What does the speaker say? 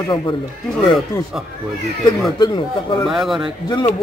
Sama bëri la tous la yor tous. Ah booy bi. Tëj na taxawal. Bàyyi ko rek. Jël na.